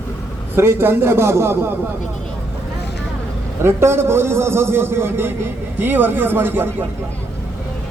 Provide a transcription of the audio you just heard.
Shri Chandrababu. Retired police അസോസിയേഷന് വേണ്ടി T Varghese Panicker.